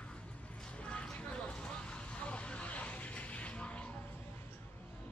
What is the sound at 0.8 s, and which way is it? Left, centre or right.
Vehicle, left.